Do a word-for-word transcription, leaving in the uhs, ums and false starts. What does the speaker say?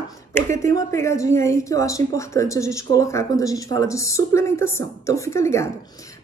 Porque tem uma pegadinha aí que eu acho importante a gente colocar quando a gente fala de suplementação. Então fica ligado.